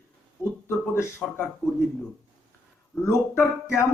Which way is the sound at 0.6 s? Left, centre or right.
Left.